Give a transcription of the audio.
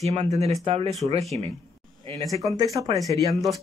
Mantener estable su régimen. En ese contexto aparecerían dos